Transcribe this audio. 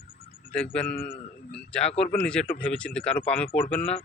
দেখবেন যা করবেন নিজে একটু ভেবেচিন্তে, কারো পামে পড়বেন না।